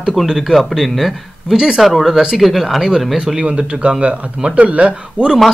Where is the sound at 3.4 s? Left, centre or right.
Right.